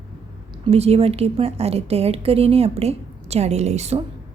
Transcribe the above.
બીજી વાટકી પણ આ રીતે એડ કરીને આપણે ચાળી લઈશું.